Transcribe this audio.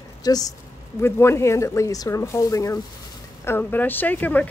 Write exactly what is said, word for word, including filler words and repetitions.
just with one hand at least when I'm holding them. Um, but I shake them, I